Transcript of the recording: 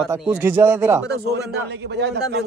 कुछ खिंच जाता तेरा। पता वो बंदा।